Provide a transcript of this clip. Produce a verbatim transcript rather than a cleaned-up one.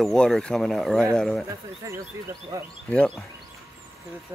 The water coming out right out of it. That's what I said. You'll see the flow. Yep. 'Cause it's